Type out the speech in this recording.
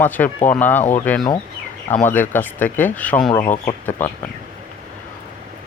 মাছের পোনা ও রেণু আমাদের কাছ থেকে সংগ্রহ করতে পারবেন।